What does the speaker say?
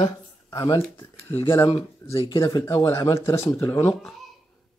عملت القلم زي كده في الأول، عملت رسمة العنق.